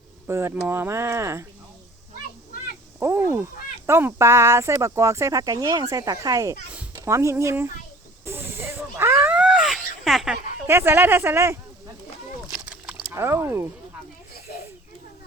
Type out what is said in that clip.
เปิดหม้อมา โอ้ต้มปลาใส่บักกอกใส่ผักกระแยงใส่ตะไคร้หอมหินหิน อ้า เทใส่เลยเทใส่เลย โอ้